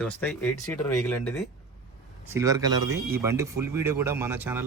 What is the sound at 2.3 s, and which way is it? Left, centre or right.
Speech, centre.